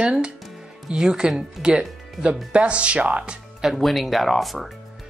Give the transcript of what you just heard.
You can get the best shot at winning that offer.